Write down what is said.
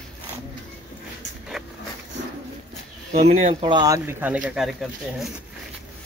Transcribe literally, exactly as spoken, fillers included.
तो हमने हम थोड़ा आग दिखाने का कार्य करते हैं।